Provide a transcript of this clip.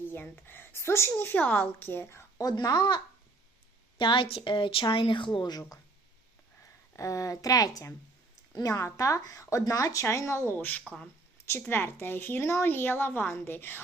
Сушені фіалки 1 5 чайних ложок. Третє. М'ята 1 чайна ложка. Четверте. Ефірна олія лаванди.